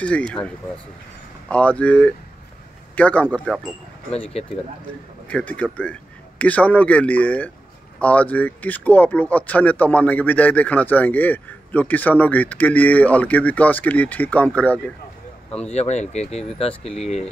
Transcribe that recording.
से ही हैं। हाँ जी, पड़ासी। आज क्या काम करते हैं आप लोग? मैं जी खेती करता हूँ। खेती करते हैं। किसानों के लिए आज किसको आप लोग अच्छा नेता मानेंगे, विधायक देखना चाहेंगे जो किसानों के हित के लिए, हल्के विकास के लिए ठीक काम करे आगे? हम जी अपने हल्के के विकास के लिए।